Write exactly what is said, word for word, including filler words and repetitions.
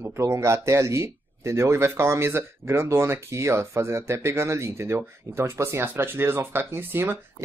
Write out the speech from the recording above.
Vou prolongar até ali, entendeu? E vai ficar uma mesa grandona aqui, ó, fazendo até pegando ali, entendeu? Então, tipo assim, as prateleiras vão ficar aqui em cima e